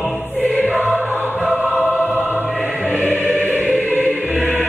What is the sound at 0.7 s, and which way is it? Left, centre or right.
Music, right.